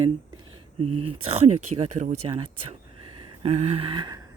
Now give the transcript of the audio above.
전혀 기가 들어오지 않았죠. 아.